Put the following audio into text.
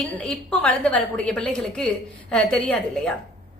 இப்போ வளர்ந்து வரக்கூடிய பிள்ளைகளுக்கு தெரியாது இல்லையா?